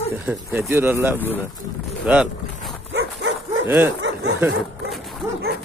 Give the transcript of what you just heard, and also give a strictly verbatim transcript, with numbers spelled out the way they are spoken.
Ne diyorlar lan buna? Kral. He?